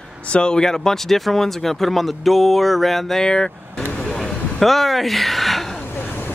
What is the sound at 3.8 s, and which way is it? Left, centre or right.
Vehicle, left.